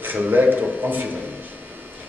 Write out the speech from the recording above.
Gelijkt op amfetamines.